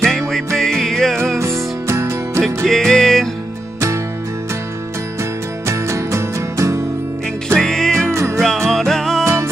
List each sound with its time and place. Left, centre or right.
0.0 s music: centre
1.9 s music: right
2.4 s music: centre
5.7 s music: right
7.5 s music: centre
8.1 s music: right
8.4 s music: centre
9.2 s music: right